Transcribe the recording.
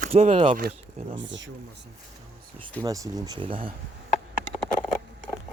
Ver ver abi ver. Önemli değil. Şey olmasın. Üstüme sileyim şöyle. Ha.